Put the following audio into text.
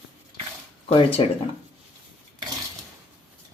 കുഴച്ചെടുക്കണം.